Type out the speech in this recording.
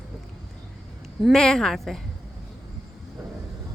M harfi.